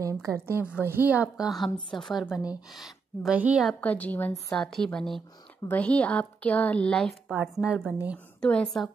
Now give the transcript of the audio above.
प्रेम करते हैं वही आपका हमसफ़र बने, वही आपका जीवन साथी बने, वही आपका लाइफ पार्टनर बने। तो ऐसा।